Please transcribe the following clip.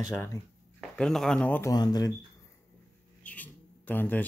Siya eh. Pero nakaano ko 200 200.